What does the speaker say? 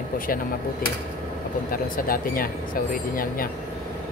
Po siya ng mabuti papunta ron sa dati niya, sa original niya.